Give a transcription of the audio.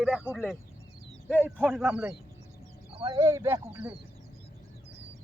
Back উঠলে, এই front নামলে, আবার এই ব্যাক উঠলে।